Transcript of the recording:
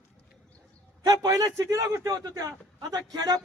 हे पहिले सिटीला गोष्टी होत होत्या, आता खेड्या.